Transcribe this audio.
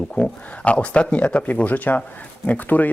A ostatni etap jego życia, który